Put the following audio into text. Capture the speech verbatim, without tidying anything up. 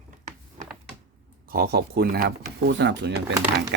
ขอขอบคุณนะครับ ผู้สนับสนุนอย่างเป็นทางการ